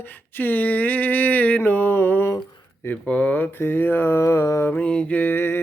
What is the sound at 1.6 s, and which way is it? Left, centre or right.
Mantra, left.